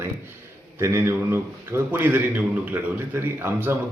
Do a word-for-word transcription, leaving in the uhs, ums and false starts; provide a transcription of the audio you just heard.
नाही. त्यांनी निवडणूक किंवा कोणी जरी निवडणूक लढवली तरी आमचा मुद्दा.